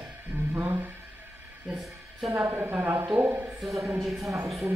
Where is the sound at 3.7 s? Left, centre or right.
Right.